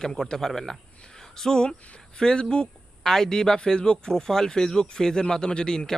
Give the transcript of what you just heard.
Income করতে পারবেন না। সো ফেসবুক আইডি বা ফেসবুক প্রোফাইল, ফেসবুক পেজের মাধ্যমে যদি ইনকাম